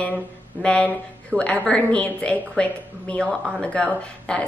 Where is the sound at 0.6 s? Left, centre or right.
Centre.